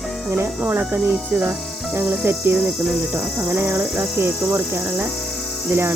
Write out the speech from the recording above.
അങ്ങനെ മോളൊക്കെ നീച്ചതാ ഞങ്ങൾ സെറ്റ് ചെയ്ത് നിൽക്കുന്നുണ്ട് കേട്ടോ. അപ്പോൾ അങ്ങനെ ഞങ്ങൾ ആ കേക്ക് മുറിക്കാനുള്ള ഇതിലാണ്.